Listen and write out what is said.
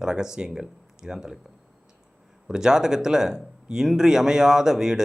ரகசியங்கள், இதுதான் தலைப்பு. ஒரு ஜாதகத்தில் இன்றி அமையாத வீடு.